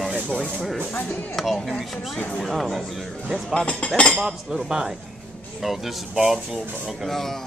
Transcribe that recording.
That boy first. Oh, hand me some silverware from over there. That's Bob's little bite. Oh, this is Bob's little. Okay. No.